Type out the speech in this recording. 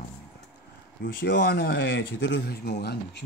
나옵니다. 요 쉐어 하나에 제대로 사시면 한 60.